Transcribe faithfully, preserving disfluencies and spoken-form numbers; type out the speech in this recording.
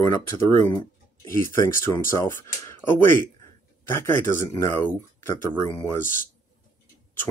Going up to the room, he thinks to himself, oh wait, that guy doesn't know that the room was